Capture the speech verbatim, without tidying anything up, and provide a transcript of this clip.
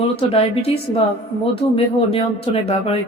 মূলত ডায়াবেটিস বা মধুমেহ নিয়ন্ত্রণে ব্যবহৃত।